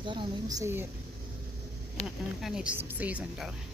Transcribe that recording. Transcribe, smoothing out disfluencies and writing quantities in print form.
I don't even see it. I need some season though.